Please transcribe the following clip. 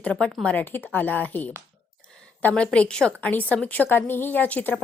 चित्रपट मराठीत आला आहे. त्यामुळे प्रेक्षक आणि समीक्षकांनीही या चित्रपटात.